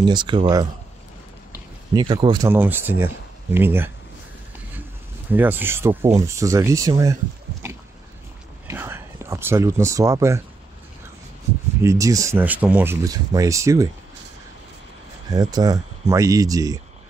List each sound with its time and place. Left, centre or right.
0.0 s speech: centre
2.0 s speech: centre
5.3 s speech: centre
7.6 s a sound: centre
8.6 s whispering: centre
11.8 s speech: centre
15.2 s speech: centre